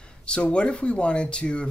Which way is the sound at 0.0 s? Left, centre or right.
Centre.